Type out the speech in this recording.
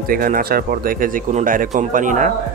তো এখানে আসার পর দেখে যে কোনো ডাইরেক্ট কোম্পানি না।